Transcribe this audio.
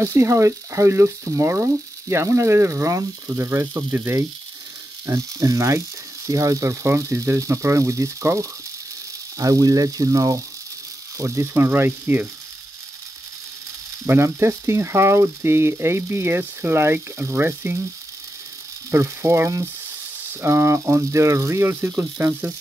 I'll see how it looks tomorrow. Yeah, I'm gonna let it run for the rest of the day and night. See how it performs. If there is no problem with this cog, I will let you know for this one right here. But I'm testing how the ABS-like resin performs under real circumstances.